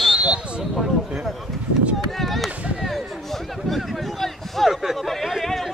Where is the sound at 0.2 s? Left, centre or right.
Right.